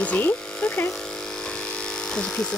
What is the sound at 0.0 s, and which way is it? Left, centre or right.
Electric shaver, left.